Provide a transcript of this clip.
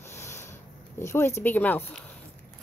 Who has the bigger mouth?